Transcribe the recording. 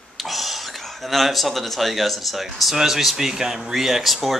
Oh, God. And then I have something to tell you guys in a second. So as we speak, I'm re-exporting.